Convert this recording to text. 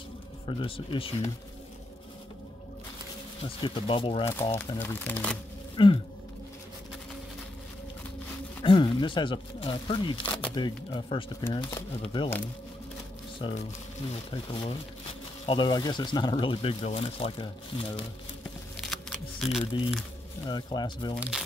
For this issue. Let's get the bubble wrap off and everything. And this has a pretty big first appearance of a villain, so we will take a look. Although I guess it's not a really big villain, it's like a C or D class villain.